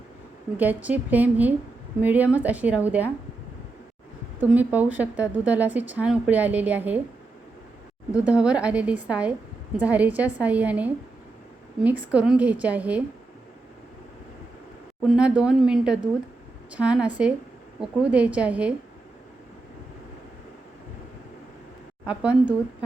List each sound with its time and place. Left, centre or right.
0.5 s a woman's voice: centre
4.4 s a woman's voice: centre
8.1 s a woman's voice: centre
15.0 s a woman's voice: centre
22.0 s a woman's voice: centre